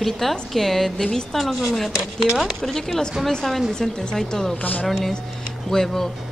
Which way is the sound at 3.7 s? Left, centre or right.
Left.